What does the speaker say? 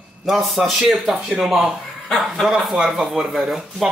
Nossa, achei que tá cheirando mal. Joga fora, por favor, velho. É uma